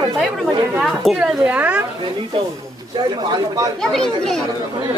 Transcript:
பயப்பட மாட்டேங்கிறா.